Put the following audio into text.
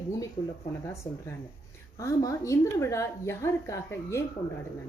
பூமிக்குள்ள போனதா சொல்றாங்க. ஆமா, இந்திர விழா யாருக்காக ஏன் கொண்டாடுனாங்க?